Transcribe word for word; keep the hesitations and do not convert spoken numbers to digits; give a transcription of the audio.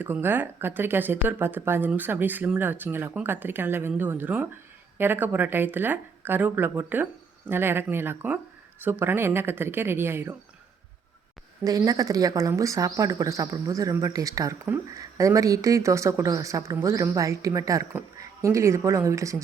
சேர்த்துக்கோங்க. கத்திரிக்காய் சேர்த்து ஒரு பத்து பதினஞ்சு நிமிஷம் அப்படியே ஸ்லிம்மில் வச்சிங்களாக்கும் கத்திரிக்காய் நல்லா வெந்து வந்துடும். இறக்க போகிற டயத்தில் கருவேப்பிலை போட்டு நல்லா இறக்குனீங்களாக்கும் சூப்பரான எண்ணெய் கத்திரிக்காய் ரெடி ஆயிரும். இந்த எண்ணெய் கத்திரிக்காய் குழம்பு சாப்பாடு கூட சாப்பிடும்போது ரொம்ப டேஸ்ட்டாக இருக்கும். அதே மாதிரி இட்லி தோசை கூட சாப்பிடும்போது ரொம்ப அல்டிமேட்டாக இருக்கும். நீங்கள் இது போல் உங்கள் வீட்டில் செஞ்சு.